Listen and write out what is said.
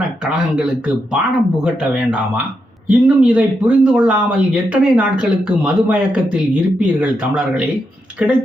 கழகங்களுக்கு பாடம் புகட்ட வேண்டாமா? இன்னும் இதை புரிந்து கொள்ளாமல் எத்தனை நாட்களுக்கு மதுமயக்கத்தில் இருப்பீர்கள் தமிழர்களே? கிடைத்த